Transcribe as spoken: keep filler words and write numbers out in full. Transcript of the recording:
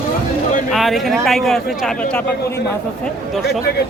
আর এখানে কাইকা আছে, চাপা চাপাকড়ি মাছ আছে দর্শক।